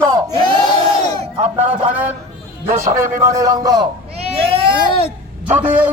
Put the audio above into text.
আপনারা জানেন দেশপ্রেম ইমানের অঙ্গ। যদি এই